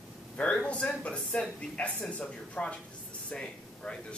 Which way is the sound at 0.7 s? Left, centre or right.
Left.